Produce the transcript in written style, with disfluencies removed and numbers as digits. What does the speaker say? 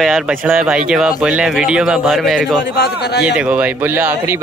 यार बछड़ा है भाई के बाद बोल रहे हैं वीडियो में भर मेरे को। ये देखो भाई बोल रहे आखिरी।